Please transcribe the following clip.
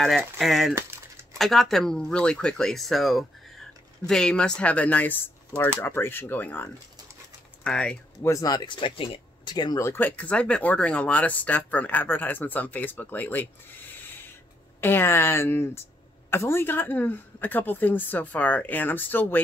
It, and I got them really quickly, so they must have a nice large operation going on. I was not expecting it to get them really quick because I've been ordering a lot of stuff from advertisements on Facebook lately, and I've only gotten a couple things so far, and I'm still